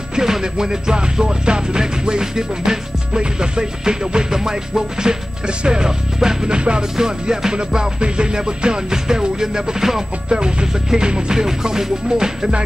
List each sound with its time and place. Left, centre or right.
0.1 s music: right
10.3 s music: right